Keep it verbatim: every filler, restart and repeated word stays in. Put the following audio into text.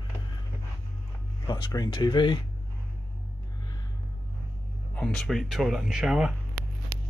Flat screen T V, ensuite toilet and shower.